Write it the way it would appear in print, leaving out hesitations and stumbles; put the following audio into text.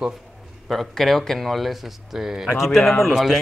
Pero creo que no les, Aquí tenemos los